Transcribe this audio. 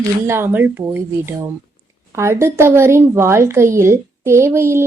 இல்லாமல் போய்விடும். அடுத்தவரின் வாழ்க்கையில் தேவையில்லாத.